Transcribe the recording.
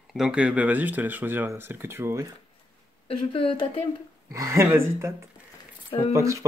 Donc bah, vas-y, je te laisse choisir celle que tu veux ouvrir. Je peux tâter un peu? Vas-y, tâte. Je pense pas que, je